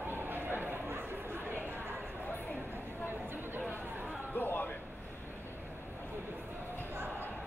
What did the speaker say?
どう雨。